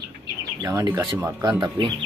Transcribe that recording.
Jangan dikasih makan tapi.